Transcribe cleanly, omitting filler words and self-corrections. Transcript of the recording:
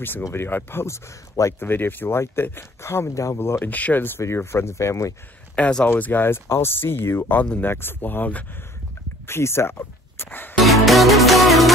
Every single video I post. Like the video if you liked it, comment down below, and share this video with your friends and family. As always, guys, I'll see you on the next vlog. Peace out.